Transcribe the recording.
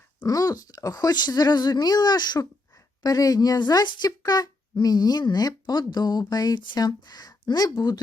Ну, хоч зрозуміла, що передня застібка мені не подобається. Не буду.